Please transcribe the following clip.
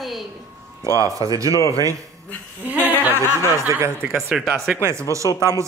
Ó, fazer de novo, hein? Fazer de novo, você tem que acertar a sequência. Vou soltar a música.